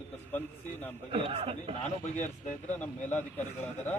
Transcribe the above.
ಸ್ಪಂದಿಸಿ ನಾನು ಬಗೆಹರಿಸ್ತೀನಿ. ನಾನು ಬಗೆಹರಿಸದೇ ಇದ್ರೆ ನಮ್ಮ ಮೇಲಾಧಿಕಾರಿಗಳಾದರ.